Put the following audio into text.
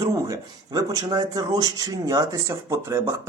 Друге, ви починаєте розчинятися в потребах.